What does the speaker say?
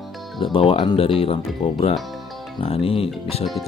bawaan dari lampu Cobra. Nah, ini bisa kita